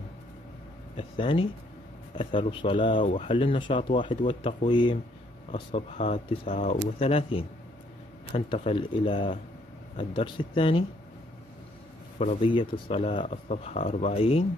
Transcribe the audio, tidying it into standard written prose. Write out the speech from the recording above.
الثاني، أثر الصلاة وحل النشاط 1 والتقويم، الصفحة 39. حنتقل إلى الدرس الثاني، فرضية الصلاة، الصفحة 40.